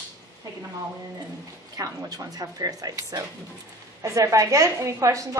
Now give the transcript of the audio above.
Taking them all in and counting which ones have parasites. So is everybody good? Any questions?